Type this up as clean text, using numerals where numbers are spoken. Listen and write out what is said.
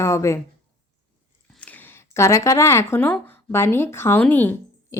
হবে। কারা কারা এখনও বানিয়ে খাওনি?